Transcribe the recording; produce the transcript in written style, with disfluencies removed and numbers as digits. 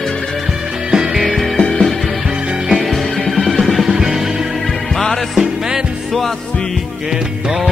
El mar es inmenso, así que